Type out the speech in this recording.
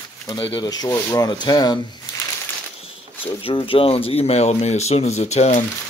And they did a short run of 10. So Drew Jones emailed me as soon as the 10.